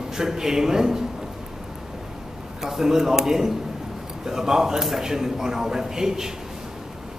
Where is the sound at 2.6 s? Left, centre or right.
Centre.